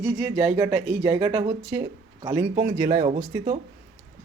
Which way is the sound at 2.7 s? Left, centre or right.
Centre.